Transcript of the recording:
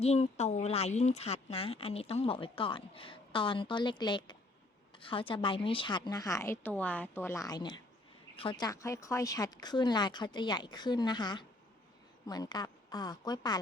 ยิ่งโตลายยิ่งชัดนะ อันนี้ต้องบอกไว้ก่อน ตอนต้นเล็กๆ เขาจะใบไม่ชัดนะคะไอตัวลายเนี่ย เขาจะค่อยๆชัดขึ้นลายเขาจะใหญ่ขึ้นนะคะ เหมือนกับกล้วยป่า